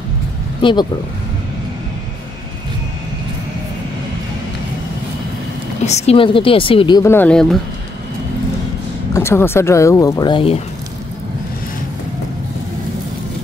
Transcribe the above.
ये पकड़ो। इसकी मैं तो कहती हूँ ऐसी वीडियो बना लें अब। अच्छा खासा ड्राई हुआ पड़ा है ये।